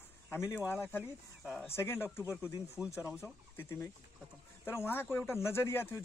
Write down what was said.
हामीले उहाँलाई खालि 2 अक्टोबरको दिन फुल चढाउँछौँ, त्यतिमै खतम। तर उहाँको एउटा नजरिया थियो।